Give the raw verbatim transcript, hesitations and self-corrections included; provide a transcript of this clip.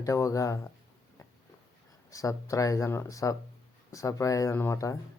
అంటే ఒక surprise surprise అనమాట.